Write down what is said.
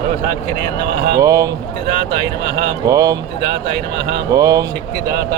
సర్వసాక్షినే నమః. ఓం. ముక్తిదాతాయ నమః. ఓం. ముక్తిదాతాయ నమః. ఓం. శక్తిదాత.